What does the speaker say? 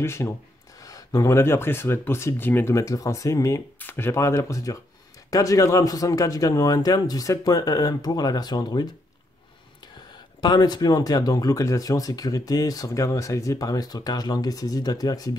Chinois. Donc à mon avis, après, ça va être possible de mettre le français, mais j'ai pas regardé la procédure. 4 Go de RAM, 64 Go de mémoire interne, du 7.11 pour la version Android. Paramètres supplémentaires, donc localisation, sécurité, sauvegarde initialisée, paramètres stockage, langue saisie, date, accessibilité.